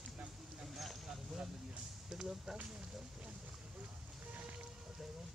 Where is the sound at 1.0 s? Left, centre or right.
Centre.